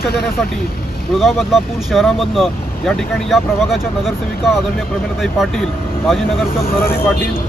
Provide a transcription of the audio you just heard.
देण्यासाठी कुळगाव बदलापूर शहरामधनं या ठिकाणी या प्रभागाच्या नगरसेविका आदरणीय प्रमिलाताई पाटील, माजी नगरसेवक नरहरी पाटील.